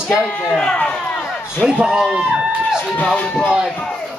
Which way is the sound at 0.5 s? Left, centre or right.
Centre.